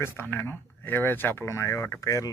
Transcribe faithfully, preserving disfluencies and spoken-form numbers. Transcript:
చూపిస్తాను నేను ఏవే చేపలు ఉన్నాయో వాటి పేర్లు.